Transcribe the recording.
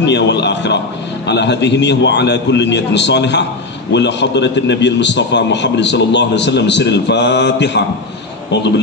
Wal akhirah. Ala hadhihi niyyah wa ala kulli niyatin salihah wa ila hadratin Nabi al-Mustafa Muhammad sallallahu alaihi wasallam. Sirrul Fatihah.